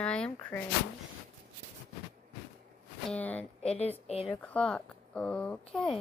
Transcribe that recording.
I am cringe. And it is 8 o'clock. Okay.